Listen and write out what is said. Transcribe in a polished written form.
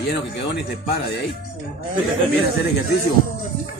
Lleno que quedó ni se para de ahí. Le conviene hacer ejercicio.